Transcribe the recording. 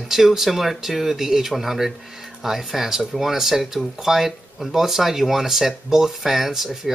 2, similar to the H100i fan. So if you want to set it to quiet on both sides, you want to set both fans. If you